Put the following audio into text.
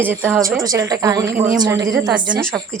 যেতে হবে। ছোট ছেলেটাকে আনিনি, নিয়ে মন্দিরে, তার জন্য সবকিছু।